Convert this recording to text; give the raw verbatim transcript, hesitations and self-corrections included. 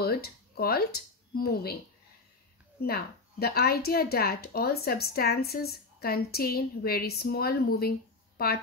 Called moving. Now, the idea that all substances contain very small moving particles.